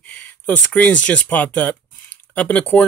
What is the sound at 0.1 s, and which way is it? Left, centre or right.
Speech, left.